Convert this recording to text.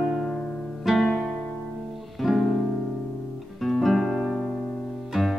(no speech)